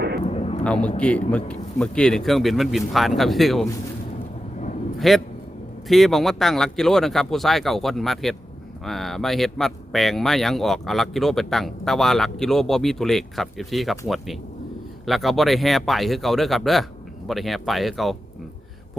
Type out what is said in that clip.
เอาเมื่อกี้นี่เครื่องบินมันบินผ่านครับพี่ครับผม เฮ็ด ที่มองว่าตั้งหลักกิโลนะครับ ผู้ชายเก้าคนมาเฮ็ด มาเฮ็ดมาแปลงมาหยังออกเอาหลักกิโลไปตั้ง แต่ว่าหลักกิโลบ่มีตัวเลขครับ FC ครับงวดนี้ แล้วก็บ่ได้แห่ป้ายคือเก่าเด้อครับเด้อบ่ได้แห่ป้ายคือเก่า